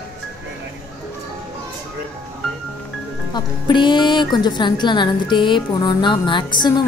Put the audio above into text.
அப்படியே கொஞ்சம் ஃப்ரண்ட்டில் நடந்துகிட்டே போனோன்னா மேக்ஸிமம்.